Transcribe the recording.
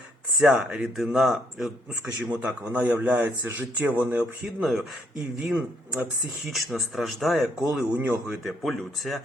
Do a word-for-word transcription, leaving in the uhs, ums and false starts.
Ця рідина, е, ну, скажімо так, вона являється життєво необхідною, і він е, психічно страждає, коли у нього йде полюція.